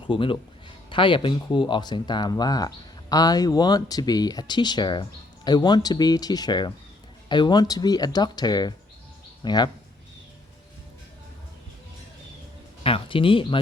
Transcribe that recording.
ครูไหมลูก ถ้าอยากเป็นครูออกเสียงตามว่า I want to be a teacher. I want to be a teacher. I want to be a doctor. นะครับ อ้าวทีนี้มา